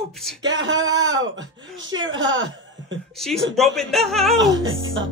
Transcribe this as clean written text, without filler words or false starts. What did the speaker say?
Get her out! Shoot her! She's robbing the house!